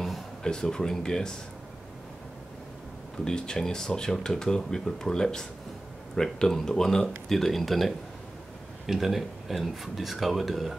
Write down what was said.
Isoflurane gas to this Chinese softshell turtle with a prolapsed rectum. The owner did the internet and discovered the